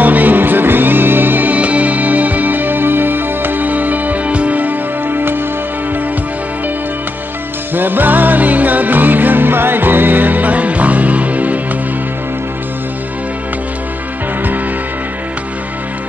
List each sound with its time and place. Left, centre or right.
0.0 s music: right
7.7 s music: right